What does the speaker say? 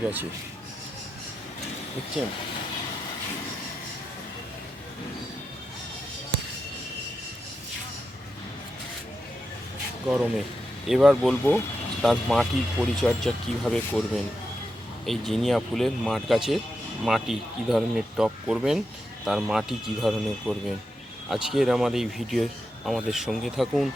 গেছে, দেখছেন? গরমে। এবার বলবো তার মাটির পরিচর্যা কিভাবে করবেন। এই জিনিয়া ফুলের মাঠ গাছের মাটি কী ধরনের টব করবেন, তার মাটি কী ধরনের করবেন। আজকের আমার এই ভিডিও আমাদের সঙ্গে থাকুন।